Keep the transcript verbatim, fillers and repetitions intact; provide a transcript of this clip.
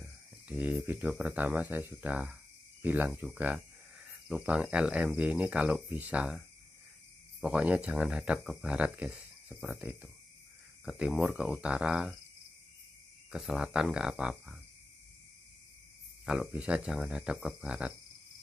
Di video pertama saya sudah bilang juga, lubang L M B ini kalau bisa pokoknya jangan hadap ke barat guys, seperti itu. Ke timur, ke utara, ke selatan nggak apa-apa. Kalau bisa jangan hadap ke barat.